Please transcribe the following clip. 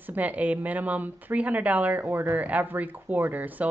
Submit a minimum $300 order every quarter. So